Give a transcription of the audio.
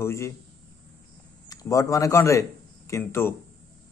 ହେଉଛି। ବଟ୍ ମାନେ କ'ଣ ରେ? କିନ୍ତୁ।